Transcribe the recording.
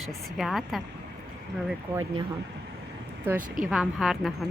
Свята Великоднього. Тож і вам гарного.